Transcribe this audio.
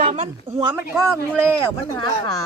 หัวมันก้องอยู่แล้ว มันหาขา